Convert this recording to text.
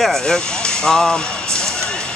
Yeah.